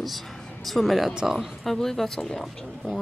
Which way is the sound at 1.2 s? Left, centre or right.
Centre.